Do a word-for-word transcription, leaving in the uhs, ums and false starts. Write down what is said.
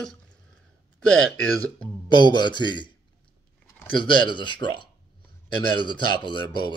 That is boba tea. 'Cause that is a straw. And that is the top of their boba.